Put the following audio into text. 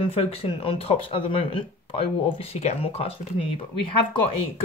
I'm focusing on Topps at the moment, but I will obviously get more cards for Panini. But we have got a